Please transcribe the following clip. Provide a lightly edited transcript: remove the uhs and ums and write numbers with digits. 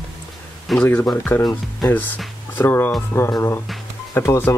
Looks like he's about to cut his throat off, or I don't know. I post them.